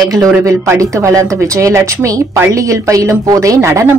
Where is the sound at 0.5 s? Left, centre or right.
Right.